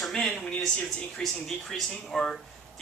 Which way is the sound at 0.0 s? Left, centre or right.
Centre.